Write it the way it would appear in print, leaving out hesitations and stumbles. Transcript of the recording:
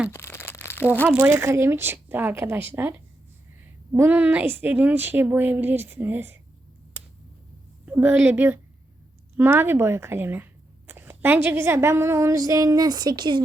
Oha, boya kalemi çıktı arkadaşlar. Bununla istediğiniz şeyi boyayabilirsiniz. Böyle bir mavi boya kalemi. Bence güzel. Ben bunu 10 üzerinden 8.